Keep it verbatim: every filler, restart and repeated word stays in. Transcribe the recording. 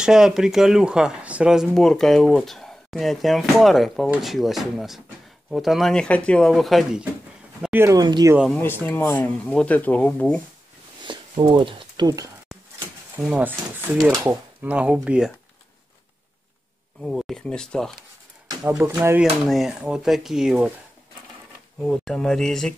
Большая приколюха с разборкой, вот, снятием фары получилась у нас. Вот она не хотела выходить. Первым делом мы снимаем вот эту губу. Вот тут у нас сверху на губе, вот в этих местах, обыкновенные вот такие вот, вот саморезики.